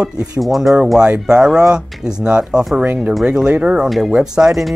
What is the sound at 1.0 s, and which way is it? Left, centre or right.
Speech, centre.